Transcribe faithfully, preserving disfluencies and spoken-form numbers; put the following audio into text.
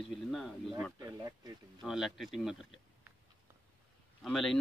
ವಿಲ್ಲಿನ use ಮಾಡ್ತಾರೆ lactating. Lactating ಮದರ್ಗೆ. ಆಮೇಲೆ.